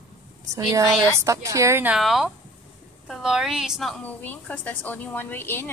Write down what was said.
So yeah, we're stuck here now. The lorry is not moving because there's only one way in.